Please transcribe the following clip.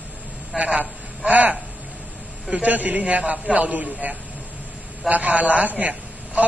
นะครับ ถ้า future series เนี้ยครับที่เราดูอยู่เนี่ย ราคา last เนี่ยเท่า